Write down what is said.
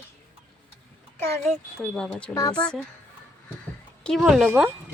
তোর বাবা চলে এসেছে। কি বললো গো?